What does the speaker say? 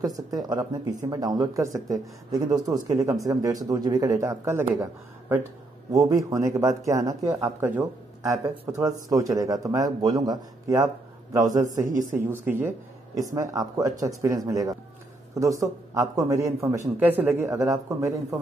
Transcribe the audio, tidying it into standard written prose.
कर सकते हैं और अपने पीसी में डाउनलोड कर सकते हैं। लेकिन दोस्तों उसके लिए कम से कम 1.5 से 2 GB का डेटा आपका लगेगा। बट वो भी होने के बाद क्या है ना कि आपका जो ऐप है वो थोड़ा स्लो चलेगा। तो मैं बोलूँगा कि आप ब्राउज़र से ही इसे यूज़ कीजिए, इसमें आपको अच्छा एक्सपीरियंस मिलेगा। तो दोस्तों आपको मेरी इन्फॉर्मेशन कैसी लगी? अगर आपको मेरी इन्फॉर्मेशन